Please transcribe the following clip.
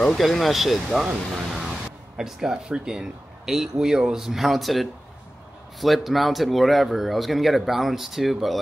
Bro, getting that shit done right now. I just got freaking 8 wheels mounted, flipped, mounted, whatever. I was gonna get it balanced too, but.